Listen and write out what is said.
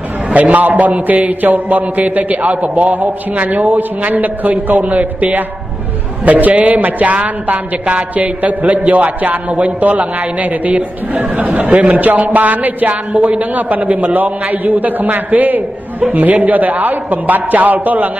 ហើយមកប៉ុនគេចូលប៉ុនគេទៅ គេឲ្យបបរហូបឆ្ងាញ់ អូឆ្ងាញ់ នឹកឃើញកូននៅផ្ទះ បច្ចេមួយចានតាមចកាជែកទៅ ផ្លិចយកអាចារ្យមកវិញទល់ថ្ងៃនេះទៅទៀត។ វាមិនចង់បានទេចានមួយហ្នឹង ប៉ុន្តែវាមកឡងថ្ងៃយូរទៅខ្មាស់គេ មិនហ៊ានយកទៅឲ្យ បំបត្តិចោលទល់។